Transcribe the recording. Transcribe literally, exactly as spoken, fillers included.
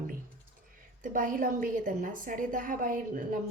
तर बाही लांबी घेताना साडेदहा बाही लांबी.